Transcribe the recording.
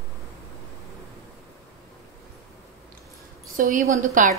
So ಈ ಒಂದು card.